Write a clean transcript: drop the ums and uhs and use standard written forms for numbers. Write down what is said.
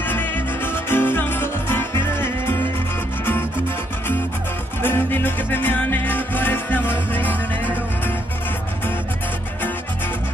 Perdí lo que fue mi anhelo por este amor prisionero.